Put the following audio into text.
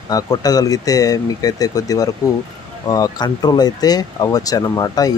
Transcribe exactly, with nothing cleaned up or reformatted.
కొట్టగలిగితే మీకైతే కొద్ది వరకు కంట్రోల్ అయితే అవ్వచ్చు అన్నమాట.